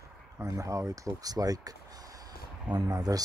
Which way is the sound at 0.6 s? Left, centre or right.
Right.